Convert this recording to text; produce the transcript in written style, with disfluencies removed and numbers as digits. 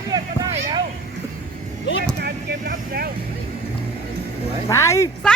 ไป